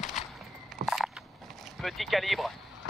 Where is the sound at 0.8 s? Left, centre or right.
Right.